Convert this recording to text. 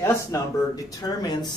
number determines